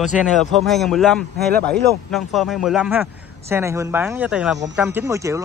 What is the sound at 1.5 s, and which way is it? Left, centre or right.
Speech, right.